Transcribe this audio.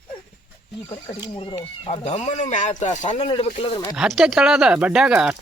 ಈ ಕಡೆ ಕಟ್ಟಿಗೆ ಮುರಿದ್ರು. ಆ ದಮ್ಮನು ಮ್ಯಾ ಸಣ್ಣ ಇಡ್ಬೇಕಿಲ್ಲ ಅದ್ರ. ಹತ್ತೆ ತೆಳದ ಬಡ್ಡ್ಯಾಗ.